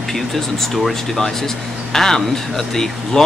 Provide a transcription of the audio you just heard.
Computers and storage devices, and at the